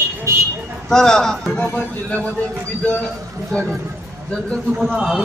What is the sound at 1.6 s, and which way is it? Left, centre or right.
Speech, left.